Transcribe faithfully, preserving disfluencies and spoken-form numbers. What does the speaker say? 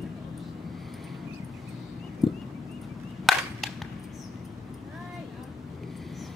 Nice.